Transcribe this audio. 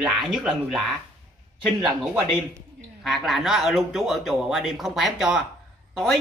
Lạ nhất là người lạ xin là ngủ qua đêm, hoặc là nó ở lưu trú ở chùa qua đêm, không phải không cho. Tối.